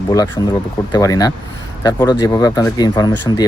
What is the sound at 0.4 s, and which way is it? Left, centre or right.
Speech, centre.